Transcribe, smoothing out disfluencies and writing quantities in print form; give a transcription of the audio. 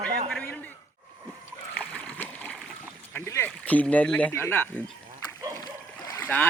പിന്നല്ല.